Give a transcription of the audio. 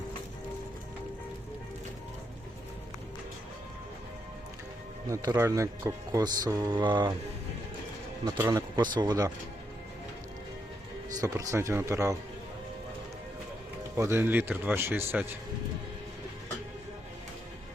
Натуральна кокосова вода. 100% натурал. 1 літр 2,60.